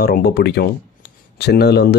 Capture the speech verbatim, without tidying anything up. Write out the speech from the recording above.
ரொம்ப பிடிக்கும். சின்னதுலேருந்து.